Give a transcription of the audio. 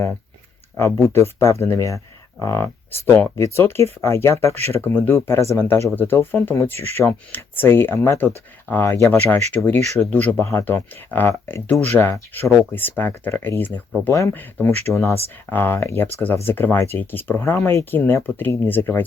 Бути впевненими 100%. А я також рекомендую перезавантажувати телефон, тому що цей метод, я вважаю, що вирішує дуже багато, дуже широкий спектр різних проблем, тому що у нас, я б сказав, закриваються якісь програми, які не потрібні, закриваються.